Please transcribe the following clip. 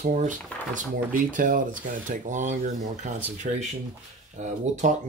Horse. It's more detailed. It's going to take longer, more concentration. We'll talk.